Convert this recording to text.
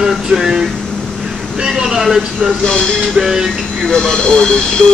Regionalexpress nach Lübeck über Bad Oldesloe.